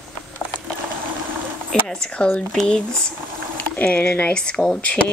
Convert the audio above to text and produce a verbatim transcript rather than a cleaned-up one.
It has colored beads and a nice gold chain.